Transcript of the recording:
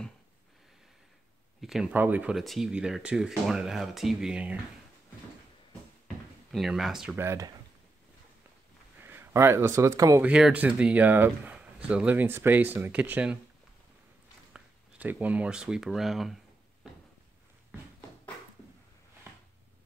You can probably put a TV there too if you wanted to have a TV in your master bed. All right, so let's come over here to the living space and the kitchen. Just take one more sweep around.